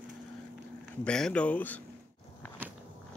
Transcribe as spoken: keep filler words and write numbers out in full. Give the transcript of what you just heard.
Bandos.